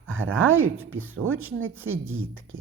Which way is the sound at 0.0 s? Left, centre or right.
Right.